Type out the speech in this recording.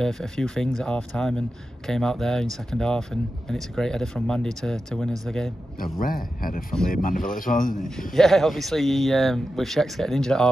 A few things at half time and came out there in second half, and it's a great header from Mandy to win us the game. A rare header from Liam Mandeville as well, isn't it? Yeah, obviously with Shex getting injured at half